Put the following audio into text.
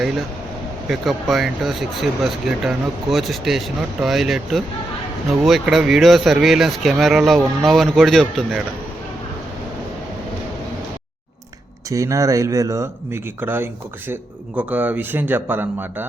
Rail pickup point, 6 bus gate, coach station, toilet. నువ్వు ఇక్కడ video surveillance కెమెరాలో ఉన్నావు అని కూడా చెప్తుంది ఇక్కడ. చైనా రైల్వేలో మీకు ఇక్కడ ఇంకొక విషయం చెప్పాలన్నమాట.